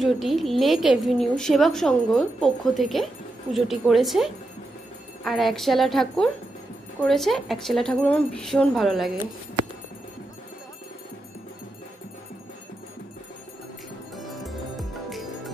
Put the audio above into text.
পুজোটি lake Avenue সেবক সংঘ পক্ষ থেকে পুজোটি করেছে। আর একশালা ঠাকুর করেছে। একশালা ঠাকুর আমার ভীষণ ভালো লাগে।